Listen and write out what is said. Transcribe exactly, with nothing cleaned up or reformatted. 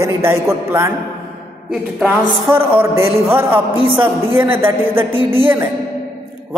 Any dicot plant, it transfer or deliver a piece of D N A, that is the T D N A.